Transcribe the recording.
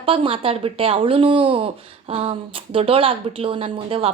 ತಪ್ಪಾಗಿ ಮಾತಾಡಿಬಿಟ್ಟೆ, ಅವಳೂ ದೊಡ್ಡೋಳಾಗ್ಬಿಟ್ಲು, ನನ್ನ ಮುಂದೆ.